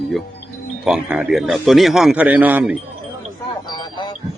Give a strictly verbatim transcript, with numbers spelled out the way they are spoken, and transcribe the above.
อยู่ ท้องหาเดือนแล้ว ตัวนี้ห้องเท่าไดเนาะครับนี่